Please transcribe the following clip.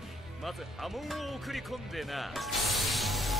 まず波紋を送り込んでな。